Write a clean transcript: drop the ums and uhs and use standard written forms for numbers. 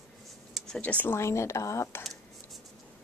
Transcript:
So just line it up.